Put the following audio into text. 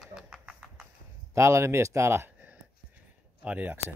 Tällainen mies täällä Adidaksen.